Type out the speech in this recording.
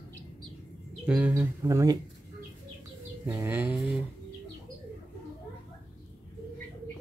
Makan lagi.